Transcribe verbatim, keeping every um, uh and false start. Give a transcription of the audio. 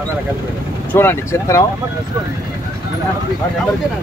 చూడండి చిత్రం.